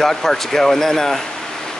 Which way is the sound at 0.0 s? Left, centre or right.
Centre.